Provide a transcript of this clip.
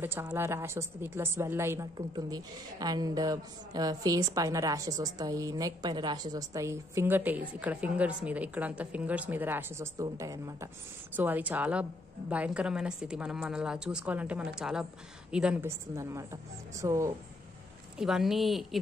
చాలా ర్యాష్ వస్తుంది, ఇట్లా స్వెల్ అయినట్టు ఉంటుంది. అండ్ ఫేస్ పైన ర్యాషెస్ వస్తాయి, నెక్ పైన ర్యాషెస్ వస్తాయి, ఫింగర్ టైల్స్ ఇక్కడ ఫింగర్స్ మీద, ఇక్కడంతా ఫింగర్స్ మీద ర్యాషెస్ వస్తూ ఉంటాయి అన్నమాట. సో అది చాలా భయంకరమైన స్థితి. మనం మనలా చూసుకోవాలంటే మనకు చాలా ఇది అనిపిస్తుంది అనమాట. సో ఇవన్నీ.